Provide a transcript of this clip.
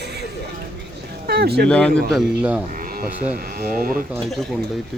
ഇല്ലാഞ്ഞിട്ടല്ല, പക്ഷെ ഓവർ കായ്ക്ക് കൊണ്ടുപോയിട്ട്.